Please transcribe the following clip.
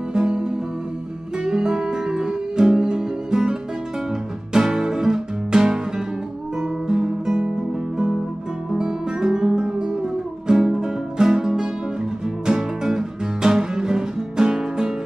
(no speech)